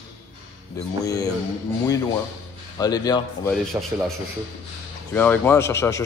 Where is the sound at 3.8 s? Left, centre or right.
Centre.